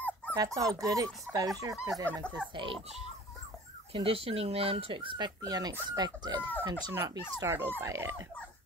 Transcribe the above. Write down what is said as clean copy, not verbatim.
That's all good exposure for them at this age, conditioning them to expect the unexpected and to not be startled by it.